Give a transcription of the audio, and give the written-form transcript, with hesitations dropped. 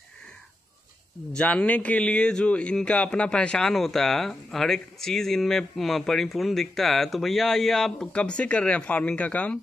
जानने के लिए जो इनका अपना पहचान होता है, हर एक चीज़ इनमें परिपूर्ण दिखता है। तो भैया ये आप कब से कर रहे हैं फार्मिंग का काम?